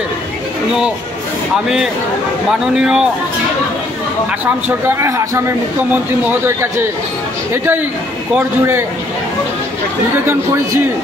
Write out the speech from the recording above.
আমি মাননীয় আসাম সরকার, আসামের মুখ্যমন্ত্রী মহোদয়ের কাছে এটাই কর জুড়ে নিবেদন করেছি।